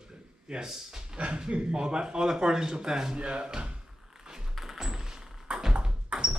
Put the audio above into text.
Yes. All according to plan. Yeah.